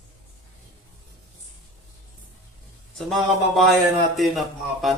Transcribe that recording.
Sa mga kababayan natin at mga